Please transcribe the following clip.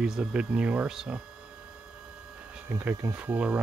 Is a bit newer, so I think I can fool around.